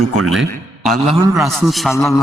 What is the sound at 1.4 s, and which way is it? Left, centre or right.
Speech, centre.